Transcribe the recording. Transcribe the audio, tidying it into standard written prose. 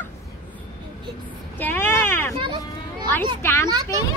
Stamp. और stamp पे।